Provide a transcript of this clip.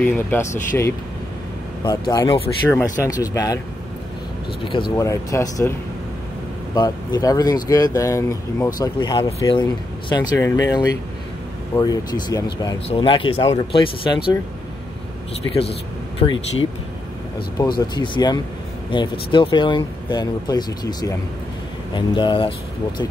Be in the best of shape, but I know for sure my sensor's bad just because of what I tested. But if everything's good, then you most likely have a failing sensor intermittently, or your TCM's bad. So in that case, I would replace the sensor just because it's pretty cheap as opposed to TCM. And if it's still failing, then replace your TCM. And that will take